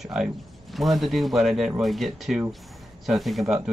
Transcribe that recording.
I wanted to do, but I didn't really get to. So I think about doing.